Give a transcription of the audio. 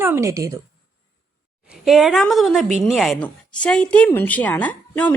Nominate ചെയ്തു. ഏഴാമത് വന്ന ബിന്നിയായിരുന്നു. ശൈത്യയും മുൻഷിയാണ്.